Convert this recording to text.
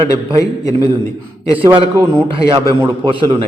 78 ఉంది. ఎస్సీ వాళ్ళకు 153 పోస్టులు ఉన్నాయి.